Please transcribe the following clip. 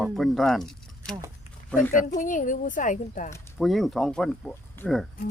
เพิ่นท่าน ค่ะ เพิ่นเป็นผู้หญิงหรือผู้ชายคุณตา ผู้หญิงสองคนเออ